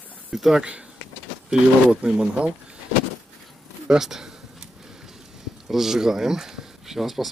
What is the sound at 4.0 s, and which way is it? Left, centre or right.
Speech, centre.